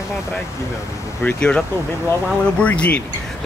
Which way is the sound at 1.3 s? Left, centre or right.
Centre.